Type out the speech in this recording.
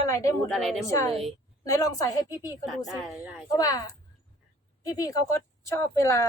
อะไรได้หมด อะไรได้หมดเลย ไหนลองใส่ให้พี่ๆเขาดูสิ ตัดได้ได้ เพราะว่า พี่ๆเขาก็ชอบเวลา